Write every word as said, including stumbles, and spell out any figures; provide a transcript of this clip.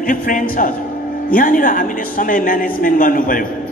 Different छ हजुर। यहाँनिर हामीले समय म्यानेजमेन्ट गर्नु पर्यो।